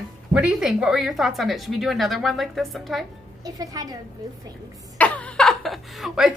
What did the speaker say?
What do you think? What were your thoughts on it? Should we do another one like this sometime? If it had a roofings. Well, I